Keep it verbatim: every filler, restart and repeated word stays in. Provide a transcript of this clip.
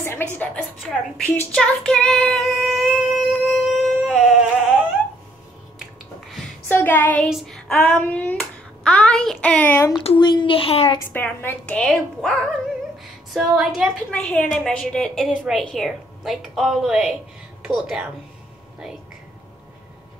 Subscribe. Peace. Just kidding. So guys, um, I am doing the hair experiment day one. So I dampened my hair and I measured it. It is right here, like all the way pulled down, like.